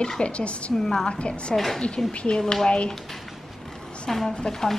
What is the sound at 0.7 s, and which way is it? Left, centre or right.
Speech, centre.